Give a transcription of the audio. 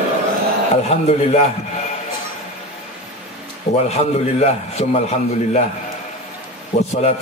Alhamdulillah. Walhamdulillah, summa alhamdulillah. Wassalatu.